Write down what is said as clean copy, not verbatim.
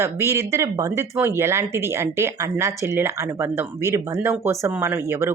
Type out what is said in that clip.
వీరిద్దరి బంధుత్వం ఎలాంటిది అంటే అన్నా చెల్లెల అనుబంధం. వీరి బంధం కోసం మనం ఎవరు